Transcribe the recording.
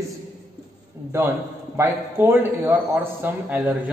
Done by cold air or some allergen.